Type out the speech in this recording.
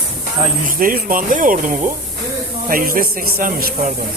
Ha, %100 manda yoğurdu mu bu? Evet, Ha, %80'miş pardon.